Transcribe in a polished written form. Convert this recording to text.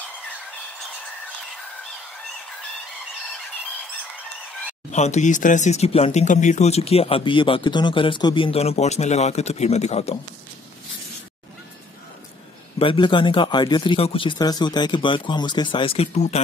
हाँ, तो ये इस तरह से इसकी प्लांटिंग कंप्लीट हो चुकी है। अभी ये बाकी दोनों कलर्स को भी इन दोनों पॉट्स में लगा के तो फिर मैं दिखाता हूँ। बल्ब लगाने का आइडियल तरीका कुछ इस तरह से होता है कि बल्ब को हम उसके साइज के 2 टाइम।